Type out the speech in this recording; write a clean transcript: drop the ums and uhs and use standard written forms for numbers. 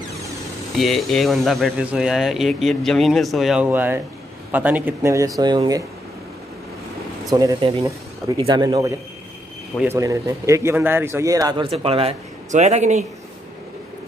ये एक बंदा बेड पे सोया है, एक ये ज़मीन में सोया हुआ है, पता नहीं कितने बजे सोए होंगे। सोने देते हैं अभी ने, अभी एग्जाम है 9 बजे, थोड़ी देर सोने देते हैं। एक ये बंदा है रिसो, ये रात भर से पढ़ रहा है। सोया था कि नहीं?